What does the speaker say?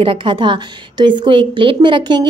रखा था। तो इसको एक प्लेट में रखेंगे।